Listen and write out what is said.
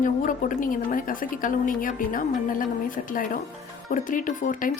கொஞ்சம் ஊற போட்டு நீங்கள் இந்த மாதிரி கசக்கி கழுவுனீங்க அப்படின்னா மண்ணெல்லாம் இந்த மாதிரி செட்டில் ஆகிடும். ஒரு 3 to 4 times.